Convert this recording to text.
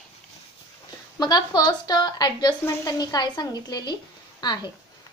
बघा, first adjustment त्यांनी काय सांगितलेली आहे?